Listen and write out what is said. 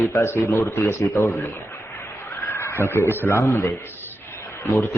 کیتا سی، مورتی اسیں توڑنی ہے، کیونکہ اسلام دے مورتی۔